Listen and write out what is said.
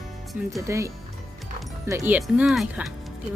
มันจะได้ ละเอียดง่ายค่ะ